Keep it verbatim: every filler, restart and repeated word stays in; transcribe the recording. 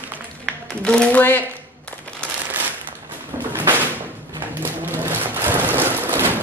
Due.